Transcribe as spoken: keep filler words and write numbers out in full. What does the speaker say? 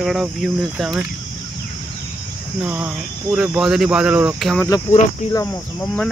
तगड़ा व्यू मिलता है हमें ना, पूरे बादल ही बादल हो रखे हैं, मतलब पूरा पीला मौसम। अब मैंने।